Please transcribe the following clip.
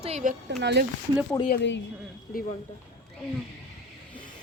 তো এই ব্যাগটা নালে খুলে পড়ে যাবে এই রিবনটা।